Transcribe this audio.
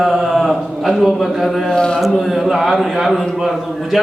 ಅಲ್ಲಿ ಹೋಗ್ಬೇಕಾದ್ರೆ ಅಲ್ಲೂ ಎಲ್ಲ ಯಾರು ಯಾರು ಇರಬಾರ್ದು.